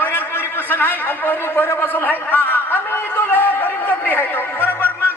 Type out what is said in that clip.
पोरी पसंत आहे. आणि पोरी पोरे पसंत आहे. हा, हा. आम्ही तुला गरीब झोपडी आहे तो. बरोबर. मग.